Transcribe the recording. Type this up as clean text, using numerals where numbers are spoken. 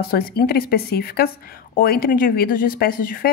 Relações intraespecíficas ou entre indivíduos de espécies diferentes.